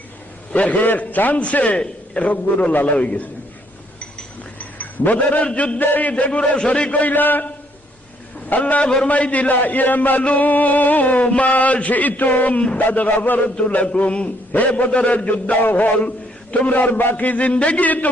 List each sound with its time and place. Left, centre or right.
0.5 s a man's voice: left
4.5 s a man's voice: left
5.8 s a man's voice: left
13.6 s a man's voice: left